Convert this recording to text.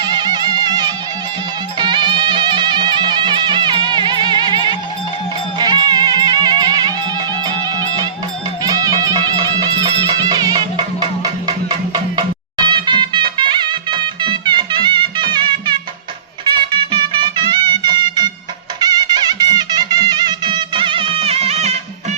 (no speech)